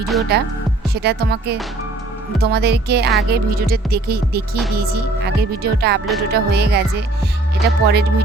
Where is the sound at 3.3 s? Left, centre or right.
Right.